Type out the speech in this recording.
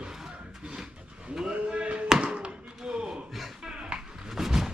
오, 그리고.